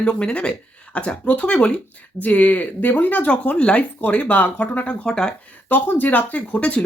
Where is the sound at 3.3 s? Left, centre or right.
Left.